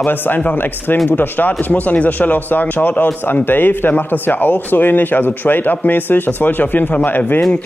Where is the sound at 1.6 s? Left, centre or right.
Left.